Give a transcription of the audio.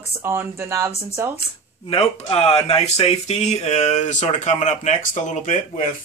On the knives themselves? Nope. Knife safety is sort of coming up next a little bit with